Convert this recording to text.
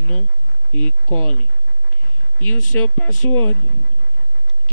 E cole. E o seu password.